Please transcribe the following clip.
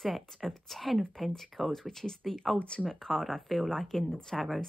Set of 10 of Pentacles, which is the ultimate card, I feel like, in the tarot.